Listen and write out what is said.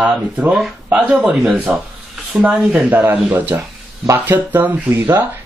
밑으로 빠져버리면서 순환이 된다라는 거죠. 막혔던 부위가.